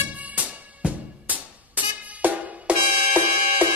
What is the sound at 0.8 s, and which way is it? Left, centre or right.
Music, right.